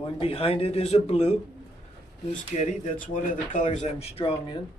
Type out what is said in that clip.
One behind it is a blue Sketty. That's one of the colors I'm strong in.